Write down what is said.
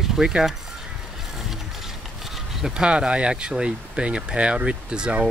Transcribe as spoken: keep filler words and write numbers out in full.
Quicker. Um, the part A actually being a powder, it dissolves.